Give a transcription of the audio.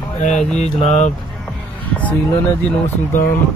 اے جی جناب سگنل ہے جی نور سلطان۔